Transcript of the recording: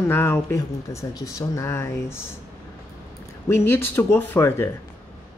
Perguntas adicionais. We need to go further.